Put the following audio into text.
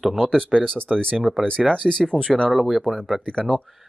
No te esperes hasta diciembre para decir, ah, sí, sí funciona, ahora lo voy a poner en práctica. No.